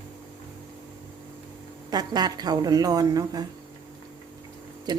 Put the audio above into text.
ตักราดข้าวร้อนๆ เนาะค่ะ จะ